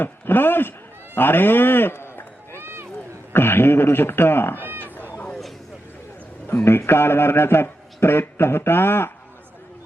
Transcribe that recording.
बस. अरे, काही घडू शकता. निकाल मारण्याचा प्रयत्न होता.